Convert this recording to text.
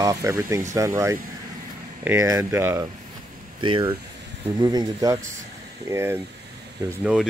Off, everything's done right, and they're removing the ducts, and there's no